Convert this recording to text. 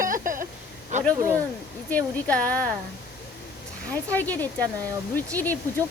여러분, 이제 우리가 잘 살게 됐잖아요. 물질이 부족.